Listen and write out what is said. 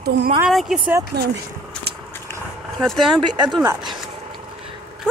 Tomara que seja a thumb. A thumb é do nada.